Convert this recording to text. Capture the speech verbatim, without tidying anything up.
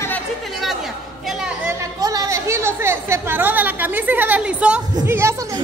El chiste, Libania, que la, la cola de Gilo se separó de la camisa y se deslizó. Y eso le